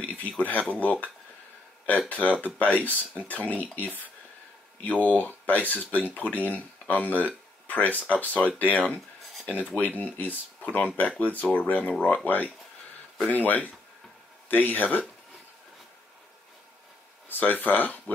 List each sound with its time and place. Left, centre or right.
0.4 s speech: left
13.3 s speech: left
17.3 s speech: left